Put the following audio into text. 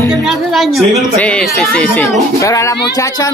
Que me hace daño. Sí. Pero a la muchacha.